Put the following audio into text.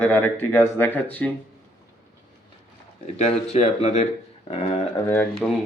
আরেকটি গাছ দেখাচ্ছি। এটা হচ্ছে আপনাদের একদম।